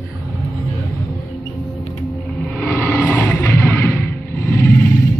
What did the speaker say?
Yeah, no way.